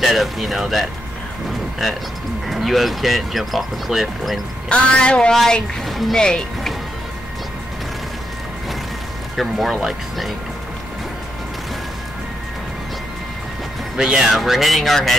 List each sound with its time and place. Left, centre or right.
0.0 s speech: centre
2.4 s speech: centre
4.6 s a woman's voice: centre
5.4 s speech: centre
6.1 s a woman's voice: centre
9.4 s speech: centre
13.9 s speech: centre
14.3 s speech: centre